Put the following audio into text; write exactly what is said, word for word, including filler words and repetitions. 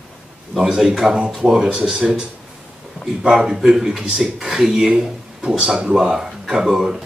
Dans Ésaïe quarante-trois, verset sept, il parle du peuple qui s'est créé pour sa gloire, Kabod.